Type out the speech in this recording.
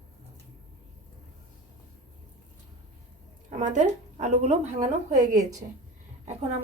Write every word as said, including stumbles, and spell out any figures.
আমাদের আলুগুলো ভাঙানো হয়ে গিয়েছে। এখন।